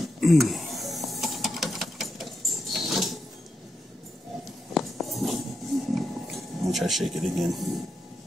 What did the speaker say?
I'm gonna try to shake it again.